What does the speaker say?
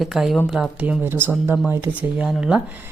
കഴിവും പ്രാപ്തിയും വരും. സ്വന്തമായിട്ട് ചെയ്യാനുള്ള.